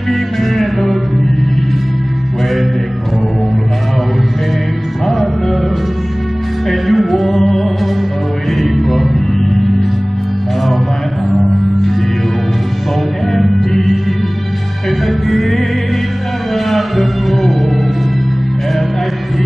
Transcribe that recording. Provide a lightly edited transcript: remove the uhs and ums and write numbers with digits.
Melody when they call out Chang's partners and you walk away from me. Now my arms feel so empty as I gaze around the floor and I.